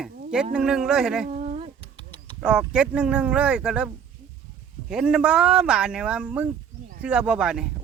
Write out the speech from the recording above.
711เลยเห็นไหม ออก711เลยก็เลย เห็นบ่บาทนี่ว่ามึงเชื่อบ่บาทนี่